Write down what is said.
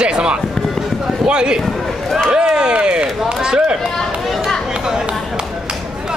様。おい、えい。